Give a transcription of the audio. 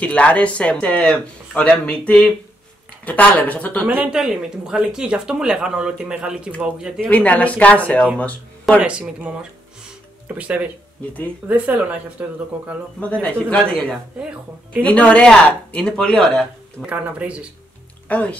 Χιλάρες, ωραία μύτη. Κατάλαβες αυτό το. Εμένα είναι τέλεια η μύτη μου, γαλλική. Γι' αυτό μου λέγανε όλο ότι είμαι γαλλική Vogue. Γιατί είναι, αλλά σκάσε όμως. Μ' αρέσει η μύτη μου όμως. Το πιστεύεις; Γιατί; Δεν θέλω να έχει αυτό εδώ το κόκαλο. Μα δεν έχει, βγάλε γυαλιά. Έχω. Είναι ωραία, είναι πολύ ωραία. Κάνω να βρίζεις. Όχι.